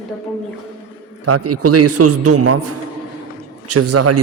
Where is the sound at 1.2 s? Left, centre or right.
Right.